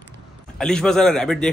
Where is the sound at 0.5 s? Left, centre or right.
Centre.